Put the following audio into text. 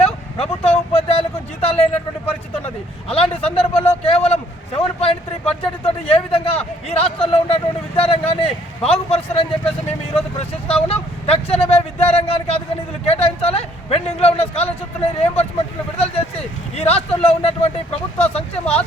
ప్రభుత్వ ఉపాధ్యాయులకు జీతాలు లేనటువంటి పరిస్థితి ఉన్నది. అలాంటి సందర్భంలో కేవలం 7.3 బడ్జెట్ తోటి ఏ విధంగా ఈ రాష్ట్రంలో ఉన్నటువంటి విద్యారంగాన్ని బాగుపరుస్తారని చెప్పేసి మేము ఈ రోజు ప్రశ్నిస్తా ఉన్నాం. తక్షణమే విద్యారంగానికి అధిక నిధులు కేటాయించాలి. పెండింగ్ లో ఉన్న స్కాలర్షిప్స్ రియంబర్స్మెంట్లు విడుదల చేసి ఈ రాష్ట్రంలో ఉన్నటువంటి ప్రభుత్వ సంక్షేమ.